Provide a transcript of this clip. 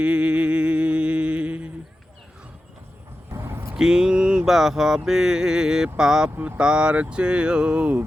কিংবা হবে পাপ তার চেয়েও।